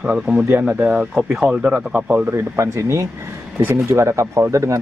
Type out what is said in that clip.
Lalu kemudian ada coffee holder atau cup holder di depan sini. Di sini juga ada cup holder dengan